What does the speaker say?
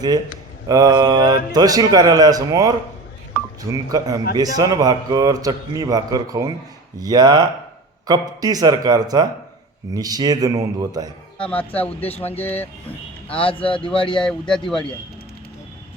ते तहसील कार्यालयासमोर झुणका, बेसन भाकर, चटणी भाकर खाऊन या कपटी सरकारचा निषेध नोंदवत आहे. मागचा उद्देश म्हणजे आज दिवाळी आहे, उद्या दिवाळी आहे.